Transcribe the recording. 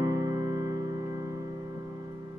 (no speech)